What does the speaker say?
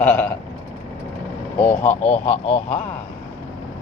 Oha, oha, oha.